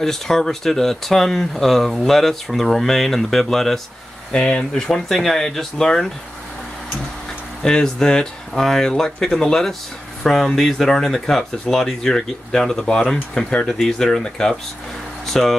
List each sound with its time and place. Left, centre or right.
0.0 s speech: centre
4.3 s speech: centre
7.6 s speech: centre